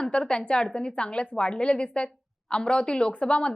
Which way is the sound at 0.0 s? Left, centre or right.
Left.